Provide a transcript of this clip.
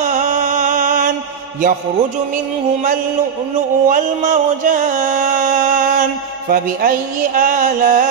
يخرج منهما اللؤلؤ والمرجان. فبأي آلاء.